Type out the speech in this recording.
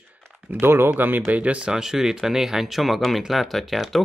dolog, amiben így össze van sűrítve néhány csomag, amint láthatjátok.